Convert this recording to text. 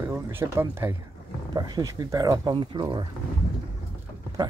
It won't be so bumpy. Perhaps this would be better off on the floor. Perhaps.